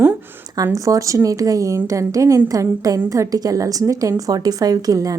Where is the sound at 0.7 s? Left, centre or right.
Right.